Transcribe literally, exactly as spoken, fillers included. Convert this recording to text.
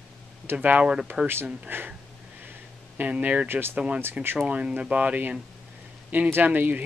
devoured a person, and they're just the ones controlling the body. And anytime that you'd